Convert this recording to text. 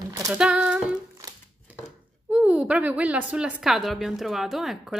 Ta-ta-tan! Proprio quella sulla scatola abbiamo trovato, eccola.